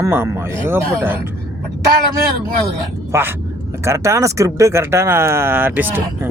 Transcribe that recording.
ஆமாம் ஆமாம், ஏகப்பட்ட ஆக்டர். பட்டாளமே இருக்கும் அதில். பா, கரெக்டான ஸ்கிரிப்டு, கரெக்டான ஆர்டிஸ்ட்டு.